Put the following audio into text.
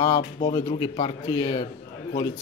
A ove druge partije,